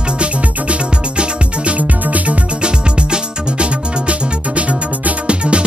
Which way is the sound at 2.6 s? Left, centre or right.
Right.